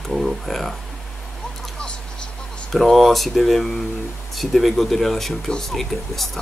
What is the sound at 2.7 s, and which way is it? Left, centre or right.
Speech, centre.